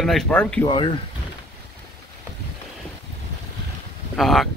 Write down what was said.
A nice barbecue out here.